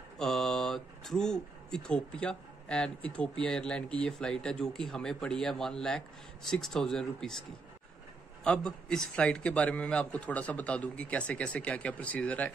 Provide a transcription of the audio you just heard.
Through Ethiopia and Ethiopia airline की ये flight है जो कि हमें पड़ी है 1,06,000 रुपीज़ की। अब इस फ्लाइट के बारे में मैं आपको थोड़ा सा बता दूं कि कैसे कैसे क्या क्या प्रोसीजर है।